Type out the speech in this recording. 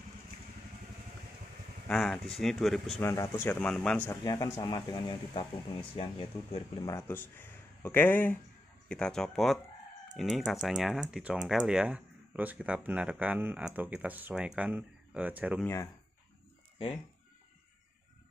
Nah, di sini 2900 ya teman-teman, seharusnya kan sama dengan yang di tabung pengisian, yaitu 2500. Oke, kita copot ini kacanya, dicongkel ya. Terus kita benarkan atau kita sesuaikan jarumnya. Oke.